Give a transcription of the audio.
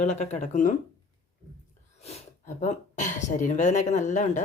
കളൊക്കെ കിടക്കുന്നു. അപ്പം ശരീരം വേദനയൊക്കെ നല്ല ഉണ്ട്.